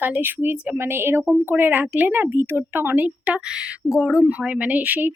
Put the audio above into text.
Switch মানে এরকম করে রাখলে না ভিতরটা অনেকটা গরম হয়, মানে সেই।